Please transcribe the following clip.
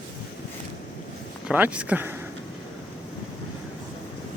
Краківська.